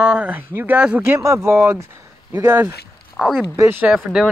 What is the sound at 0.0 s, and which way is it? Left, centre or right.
Speech, centre.